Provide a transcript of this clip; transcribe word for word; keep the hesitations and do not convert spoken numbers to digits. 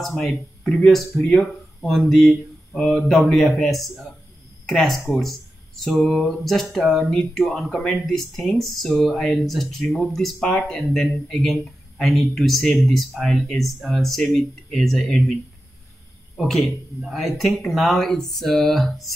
My previous video on the uh, W F S uh, crash course. So just uh, need to uncomment these things. So I'll just remove this part, and then again I need to save this file as uh, save it as a admin. Okay, I think now it's uh,